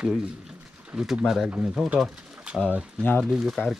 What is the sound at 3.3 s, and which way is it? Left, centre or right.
Speech, centre.